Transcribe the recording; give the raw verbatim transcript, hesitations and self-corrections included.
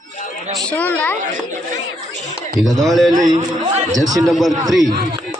ಸುಂದ. ಈಗ ದಾಳಿಯಲ್ಲಿ Jersey number three.